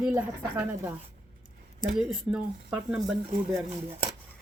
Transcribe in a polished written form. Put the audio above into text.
Hindi lahat sa Canada nag-snow. Part ng Vancouver, hindi.